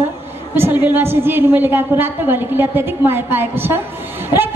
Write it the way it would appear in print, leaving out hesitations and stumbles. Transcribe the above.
कुशल बेलवासीजी अनि मैले गाएको रातो घलेकीले अत्याधिक माया पाएको छ। र।